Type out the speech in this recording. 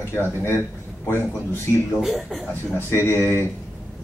Que va a tener pueden conducirlo hacia una serie de